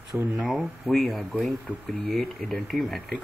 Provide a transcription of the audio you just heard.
So now we are going to create identity matrix.